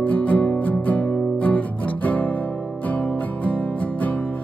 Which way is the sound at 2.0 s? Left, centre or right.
Left.